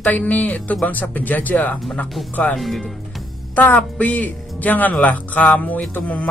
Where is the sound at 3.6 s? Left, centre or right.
Left.